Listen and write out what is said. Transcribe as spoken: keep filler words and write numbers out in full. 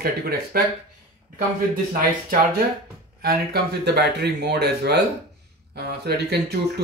That you could expect. It comes with this nice charger and it comes with the battery mode as well, uh, so that you can choose to